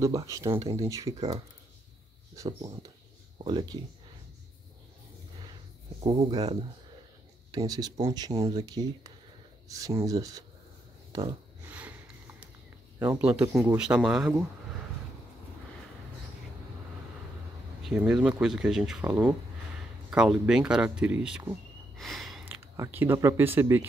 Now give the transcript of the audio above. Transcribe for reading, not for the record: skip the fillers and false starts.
Bastante a identificar essa planta. Olha aqui. É corrugada. Tem esses pontinhos aqui cinzas, tá? É uma planta com gosto amargo. Aqui é a mesma coisa que a gente falou. Caule bem característico. Aqui dá para perceber que